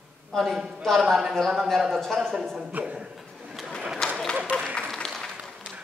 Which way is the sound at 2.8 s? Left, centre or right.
Right.